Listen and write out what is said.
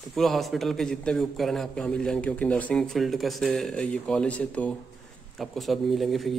तो पूरा हॉस्पिटल के जितने भी उपकरण हैं आपको यहाँ मिल जाएंगे, क्योंकि नर्सिंग फील्ड का से ये कॉलेज है तो आपको सब मिलेंगे। फिर।